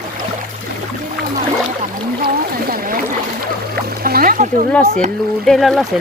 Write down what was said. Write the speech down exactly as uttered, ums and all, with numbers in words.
Thì tôi lo sẽ lù đây là lo sẽ.